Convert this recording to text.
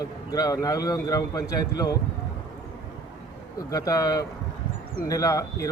నాగులగాం గ్రామ పంచాయతీలో గత నెల